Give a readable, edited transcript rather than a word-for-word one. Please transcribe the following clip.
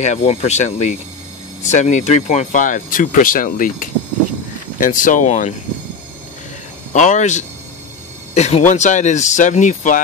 Have 1% leak, 73.5, 2% leak, and so on. Ours, one side is 75.